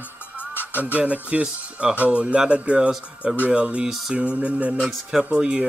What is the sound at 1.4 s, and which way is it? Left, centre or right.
Music, centre.